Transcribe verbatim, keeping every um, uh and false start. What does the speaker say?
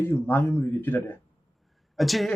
ယူမှားယွင်းမှုတွေဖြစ်တတ်တယ်။အခြေ